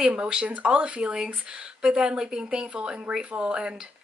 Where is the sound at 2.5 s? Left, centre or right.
Right.